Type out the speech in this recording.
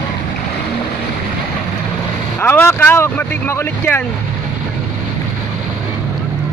Hawak ha, huwag makulit yan.